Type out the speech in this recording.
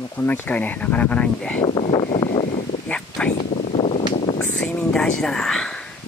もうこんな機会ね、なかなかないんで、やっぱり睡眠大事だな。